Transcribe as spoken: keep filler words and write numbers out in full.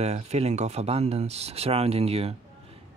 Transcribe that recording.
The feeling of abundance surrounding you.